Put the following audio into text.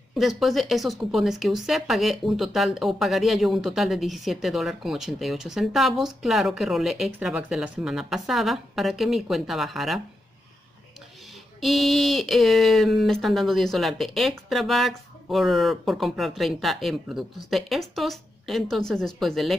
Después de esos cupones que usé, pagué un total, o pagaría yo un total de $17.88. Claro que rolé extra bucks de la semana pasada para que mi cuenta bajara. Y me están dando $10 de extra bucks por comprar 30 en productos de estos. Entonces, después del